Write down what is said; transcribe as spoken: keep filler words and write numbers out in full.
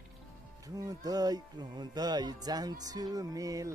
रुँदै रुँदै जान्छु मेला।